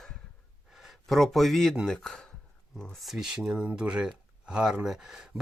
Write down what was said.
Проповідник. Ну, свідчення не дуже гарне.